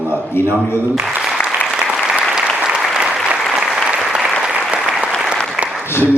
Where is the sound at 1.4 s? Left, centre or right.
Left.